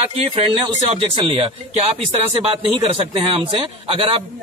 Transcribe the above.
की फ्रेंड ने उससे ऑब्जेक्शन लिया कि आप इस तरह से बात नहीं कर सकते हैं हमसे, अगर आप।